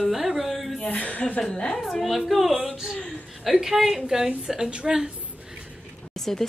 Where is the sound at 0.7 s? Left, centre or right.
Left.